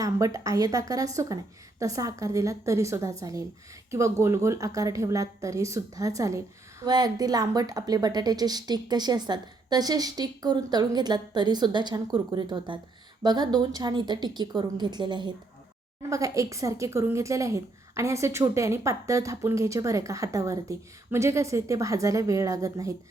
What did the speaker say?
लांबट आयत आकार असतो का नाही, तसा आकार दिला तरीसुद्धा चालेल किंवा गोल गोल आकार ठेवला तरीसुद्धा चालेल. किंवा अगदी लांबट आपले बटाट्याचे स्टिक कसे असतात तसे स्टिक करून तळून घेतलात तरीसुद्धा छान कुरकुरीत होतात. बघा, दोन छान इथं टिक्की करून घेतलेले आहेत. बघा, एकसारखे करून घेतलेले आहेत आणि असे छोटे आणि पातळ थापून घ्यायचे बरं का हातावरती, म्हणजे कसे ते भाजायला वेळ लागत नाहीत.